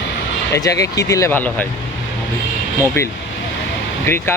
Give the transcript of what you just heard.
এই জায়গায় কি দিলে ভালো হয়? মোবিল। গ্রিকাপ।